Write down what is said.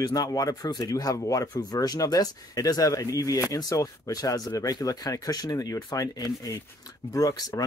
Is not waterproof. They do have a waterproof version of this. It does have an EVA insole, which has the regular kind of cushioning that you would find in a Brooks.